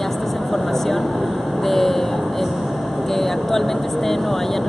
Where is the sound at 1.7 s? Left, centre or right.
Centre.